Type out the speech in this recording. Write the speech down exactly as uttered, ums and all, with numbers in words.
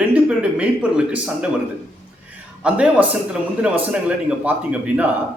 ரெண்டு பேருடைய மேய்ப்பர்களுக்கு சண்டை வருது. அந்த வசனத்துல, முந்தின வசனங்களை நீங்க பாத்தீங்க அப்படின்னா.